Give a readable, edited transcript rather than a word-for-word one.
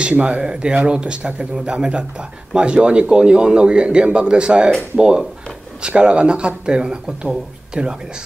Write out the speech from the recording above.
島でやろうとしたけどもダメだった。非常に日本の原爆でさえも力がなかったようなことを言ってるわけです。